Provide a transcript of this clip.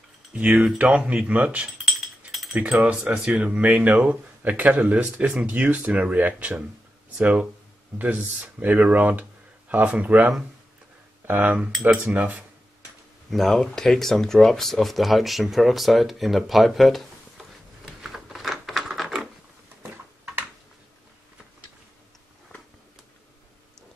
You don't need much, because as you may know, a catalyst isn't used in a reaction. So this is maybe around half a gram. That's enough. Now take some drops of the hydrogen peroxide in a pipette.